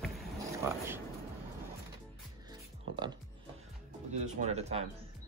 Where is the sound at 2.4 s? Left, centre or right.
Centre.